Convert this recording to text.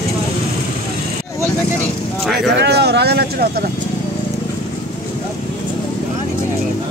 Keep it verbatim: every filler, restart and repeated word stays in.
రాజా.